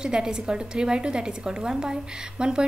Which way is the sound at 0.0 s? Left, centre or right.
Centre.